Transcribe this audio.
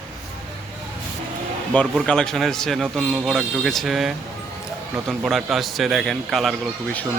ভরপুর কালেকশন এসেছে, নতুন প্রোডাক্ট ঢুকেছে, নতুন প্রোডাক্ট আসছে। দেখেন কালারগুলো খুবই সুন্দর।